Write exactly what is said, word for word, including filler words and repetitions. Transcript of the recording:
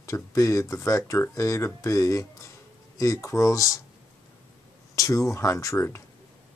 To B, the vector A to B equals two hundred.